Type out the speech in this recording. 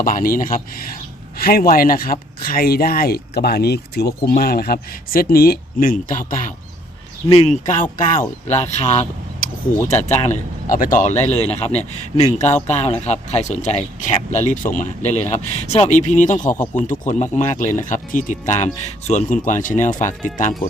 ระบะนี้นะครับ ให้ไวนะครับ ใครได้กระบะนี้ถือว่าคุ้มมากนะครับ เซตนี้ 199 199 ราคาโอ้โหจัดจ้านเลย เอาไปต่อได้เลยนะครับเนี่ย199 นะครับ ใครสนใจแคปและรีบส่งมาได้เลยนะครับสำหรับ EP นี้ต้องขอขอบคุณทุกคนมาก ๆ เลยนะครับ ที่ติดตามสวนคุณกวาง Channel ฝากติดตามกด